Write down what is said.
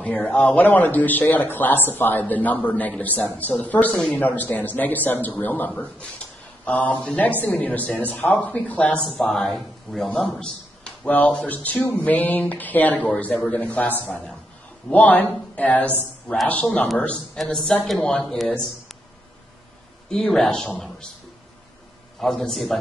Here. What I want to do is show you how to classify the number -7. So the first thing we need to understand is -7 is a real number. The next thing we need to understand is how can we classify real numbers? Well, there's two main categories that we're going to classify them. One as rational numbers, and the second one is irrational numbers. I was going to see if I